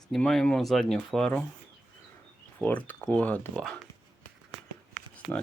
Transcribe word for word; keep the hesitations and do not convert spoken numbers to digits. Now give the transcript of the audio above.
Знімаємо задню фару Ford Kuga два.